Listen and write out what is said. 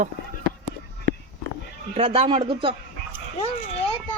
ఇట్రా దామాడు కూర్చో.